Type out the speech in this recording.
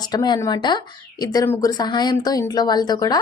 కష్టమే అనమాట. ఇద్దరు ముగ్గురు సహాయంతో ఇంట్లో వాళ్ళతో కూడా.